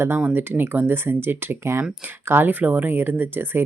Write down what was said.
தான் வந்துட்டு இன்றைக்கி வந்து செஞ்சிட்ருக்கேன். காலிஃப்ளவரும் இருந்துச்சு. சரி.